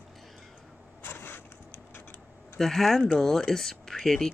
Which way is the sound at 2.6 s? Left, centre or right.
Centre.